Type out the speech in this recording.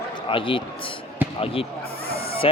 Agit. Agit.